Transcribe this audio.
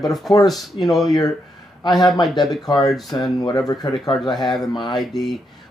But of course, you know, I have my debit cards and whatever credit cards I have and my ID.